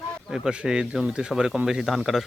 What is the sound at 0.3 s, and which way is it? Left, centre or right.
Speech, centre.